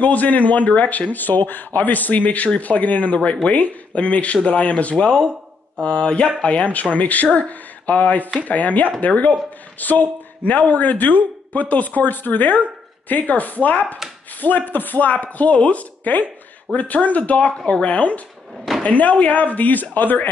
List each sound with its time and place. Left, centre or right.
0.0 s speech: left
5.8 s mantra: left
6.4 s speech: left
17.6 s mantra: left
17.8 s speech: left